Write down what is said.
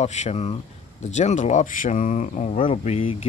Option. The general option will be